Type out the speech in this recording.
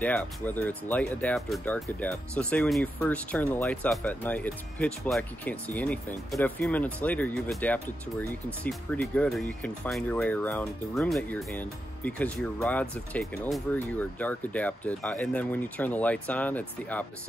Adapt, whether it's light adapt or dark adapt. So say when you first turn the lights off at night, it's pitch black, you can't see anything. But a few minutes later, you've adapted to where you can see pretty good, or you can find your way around the room that you're in because your rods have taken over, you are dark adapted. And then when you turn the lights on, it's the opposite.